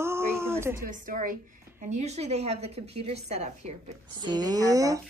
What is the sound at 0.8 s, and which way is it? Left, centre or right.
A woman's voice, right.